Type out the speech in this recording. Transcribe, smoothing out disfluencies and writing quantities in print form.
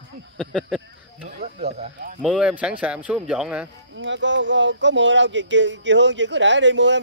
Mưa ướt được hả? Mưa em sẵn sàng xuống em dọn hả? Có mưa đâu chị Hương, chị cứ để đi, mưa em.